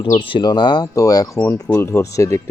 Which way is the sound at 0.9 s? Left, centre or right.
Left.